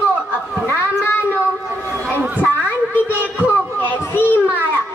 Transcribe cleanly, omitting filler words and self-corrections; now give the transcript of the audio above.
को अपना मानो। इंसान की देखो कैसी माया।